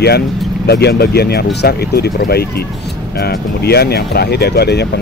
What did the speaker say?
Bagian-bagian yang rusak itu diperbaiki. Nah, kemudian yang terakhir yaitu adanya